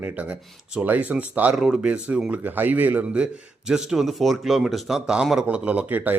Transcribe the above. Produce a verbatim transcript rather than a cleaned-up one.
பண்ணிட்டாங்க. So licence, தார் road base. உங்களுக்கு ஹைவேலேருந்து ஜஸ்ட் வந்து ஃபோர் கிலோமீட்டர்ஸ் தான். தாமரை குளத்தில் லொக்கேட் ஆகி.